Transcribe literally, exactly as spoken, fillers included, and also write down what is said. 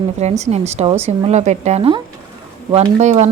Friends, నేను stove సిమ్లో పెట్టాను. One by one.